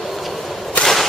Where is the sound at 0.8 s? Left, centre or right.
Left.